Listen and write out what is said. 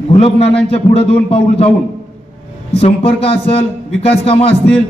घोलप नानांच्या पुढे दोन पाऊल जाऊन संपर्क असेल, विकास कामं असतील.